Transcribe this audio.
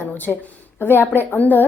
છે. હવે આપણે અંદર.